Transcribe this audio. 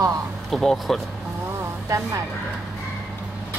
不包括的。哦，单买的。